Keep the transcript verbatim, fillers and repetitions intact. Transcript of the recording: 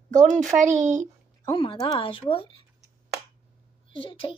Golden Freddy. Oh my gosh, what is it taking?